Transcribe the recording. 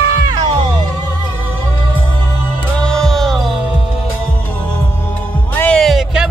Hey.